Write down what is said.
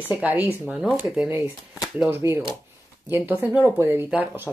Ese carisma, ¿no?, que tenéis los Virgo. Y entonces no lo puede evitar. Os